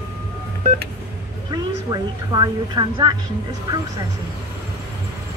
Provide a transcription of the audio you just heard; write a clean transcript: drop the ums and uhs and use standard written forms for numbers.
Please wait while your transaction is processing.